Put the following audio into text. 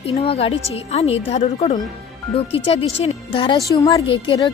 Innova गाडीची आणि धारूरकडून ढोकीच्या दिशेने धाराशिव मार्गे केरळ.